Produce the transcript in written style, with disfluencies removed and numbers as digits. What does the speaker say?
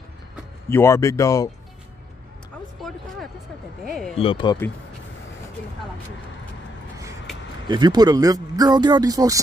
You are a big dog. I was 45. That's not that bad. Little puppy. If you put a lift, girl, get out these folks.